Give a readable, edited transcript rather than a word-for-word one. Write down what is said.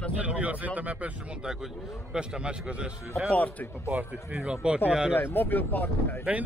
A vihar szerintem, mert Pestre mondták, hogy Pesten másik az első. A parti. A parti, így van, a parti járat. Hely, mobil parti hely.